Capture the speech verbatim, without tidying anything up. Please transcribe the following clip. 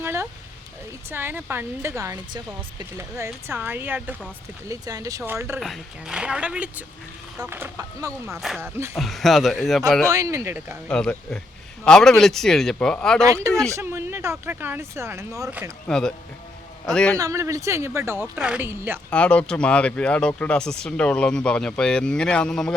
ഞങ്ങള് ഇച്ചായനെ പണ്ട് കാണിച്ച ഹോസ്പിറ്റൽ, അതായത് ചാഴിയാട്ട് ഹോസ്പിറ്റലിൽ ഇച്ചായന്റെ ഷോൾഡർ കാണിക്കാൻ വേണ്ടി അവിടെ വിളിച്ചു ഡോക്ടർ പത്മകുമാർ സാറിന്. അതെ, ഞാൻ പഴയ അപ്പോയിന്റ്മെന്റ് എടുക്കാൻ വേണ്ടി. അതെ, അവിടെ വിളിച്ചു കഴിഞ്ഞപ്പോൾ ആ ഡോക്ടർ രണ്ട് വർഷം മുന്നേ ഡോക്ടറെ കാണിച്ചതാണെന്ന് ഓർക്കണം. അതെ, അത് നമ്മൾ വിളിച്ചു കഴിഞ്ഞപ്പോ ഡോക്ടർ അവിടെ ഇല്ല. ആ ഡോക്ടർ മാറി, ആ ഡോക്ടറുടെ അസിസ്റ്റന്റ് ഉള്ളതെന്ന് പറഞ്ഞു. അപ്പോൾ എങ്ങനെയാണെന്ന് നമുക്ക്.